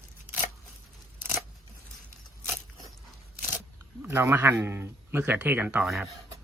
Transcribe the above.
เรามาหั่นมะเขือเทศกันต่อนะครับ